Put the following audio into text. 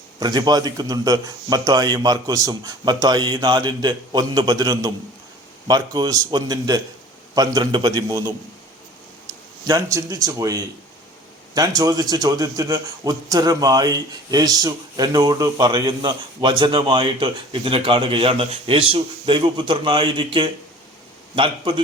പ്രതിപാദിക്കുന്നുണ്ട് മത്തായി മാർക്കോസും. മത്തായി 4:1-11 മാർക്കോസ് 1:12-13. ഞാൻ ചിന്തിച്ചു പോയി. ഞാൻ ചോദിച്ച ചോദ്യത്തിന് ഉത്തരമായി യേശു എന്നോട് പറയുന്ന വചനമായിട്ട് ഇതിനെ കാണുകയാണ്. യേശു ദൈവപുത്രനായിരിക്കെ 40.